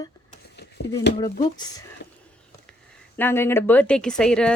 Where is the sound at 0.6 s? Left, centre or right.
Left.